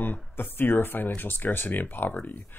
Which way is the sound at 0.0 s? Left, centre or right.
Left.